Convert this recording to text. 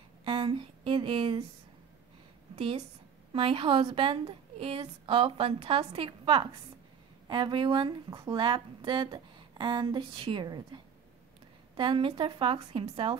And it is this: "My husband is a fantastic fox." Everyone clapped and cheered. Then Mr. Fox himself.